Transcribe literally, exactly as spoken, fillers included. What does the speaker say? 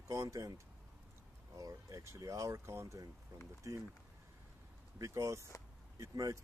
Content, or actually our content from the team, because it makes